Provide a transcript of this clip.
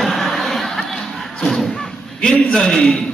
そうそう。現在。